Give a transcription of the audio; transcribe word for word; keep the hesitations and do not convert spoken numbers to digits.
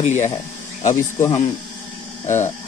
लिया है। अब इसको हम आ,